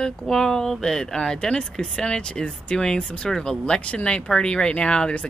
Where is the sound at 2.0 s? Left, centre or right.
Left.